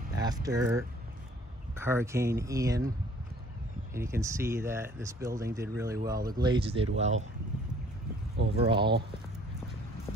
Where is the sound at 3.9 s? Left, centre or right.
Centre.